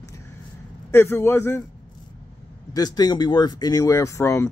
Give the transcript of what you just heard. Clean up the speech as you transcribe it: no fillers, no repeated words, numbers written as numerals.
If it wasn't, this thing will be worth anywhere from